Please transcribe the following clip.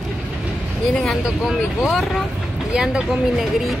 Miren, ando con mi gorro y ando con mi negrito.